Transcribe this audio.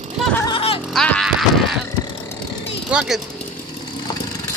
Ah! Rocket.